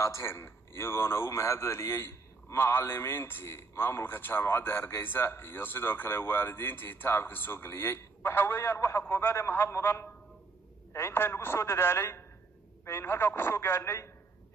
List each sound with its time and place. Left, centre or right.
0.0 s a man's voice: left